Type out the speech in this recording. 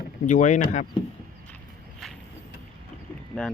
ย้วยนะครับ ด้าน